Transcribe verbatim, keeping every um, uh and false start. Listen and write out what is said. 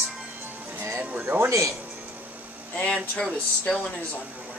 And we're going in. And Toad is still in his underwear.